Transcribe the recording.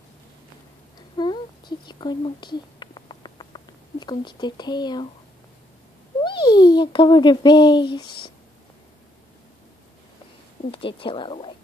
Huh? Get you good monkey. He's gonna get their tail. Whee! I covered her face. Get that tail out of the way.